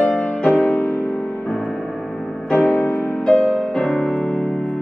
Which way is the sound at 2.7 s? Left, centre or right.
Centre.